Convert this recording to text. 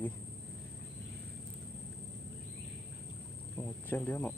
Mocel dia no.